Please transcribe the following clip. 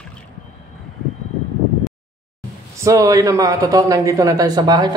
So, yun ang mga totoo, nandito na tayo sa bahay.